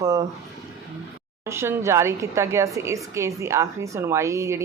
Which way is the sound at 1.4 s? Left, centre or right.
Centre.